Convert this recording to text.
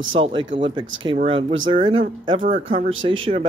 Salt Lake Olympics came around, was there ever a conversation about